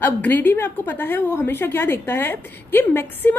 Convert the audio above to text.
अब ग्रीडी में आपको पता है वो हमेशा क्या देखता है कि मैक्सिमम।